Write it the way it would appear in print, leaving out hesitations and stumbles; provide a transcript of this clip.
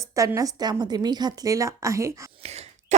असतानाच त्यामध्ये मी घातलेला आहे.